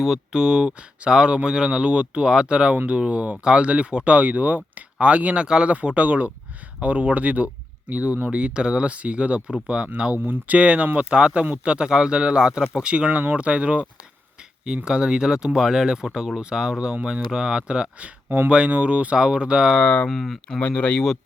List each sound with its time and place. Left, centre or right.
0.3 s speech: centre
14.8 s speech: centre
19.8 s speech: left
20.1 s speech: centre
20.6 s speech: left